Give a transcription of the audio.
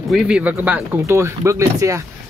Quý vị và các bạn cùng tôi bước lên xe.